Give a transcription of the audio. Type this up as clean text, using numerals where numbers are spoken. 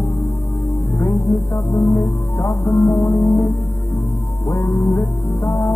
Strangeness of the mist of the morning mist, when lips are.